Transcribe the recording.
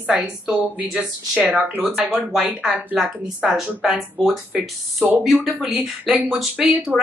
Size, so we just share our clothes. I got white and black in these parachute pants. Both fit so beautifully. Like मुझ पे ये थोड़ा